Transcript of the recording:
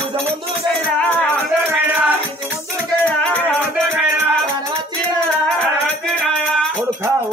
ముందుకైనా కొడుకా.